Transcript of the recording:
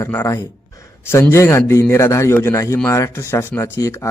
ठरणार आहे. संजय गांधी निराधार योजना ही महाराष्ट्र शासनाची एक.